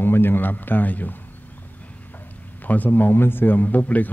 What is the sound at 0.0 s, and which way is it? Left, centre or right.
Speech, left.